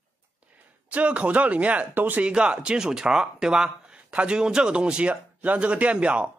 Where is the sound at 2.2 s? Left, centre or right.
Centre.